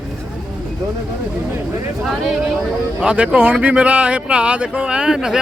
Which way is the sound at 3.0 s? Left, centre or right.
Centre.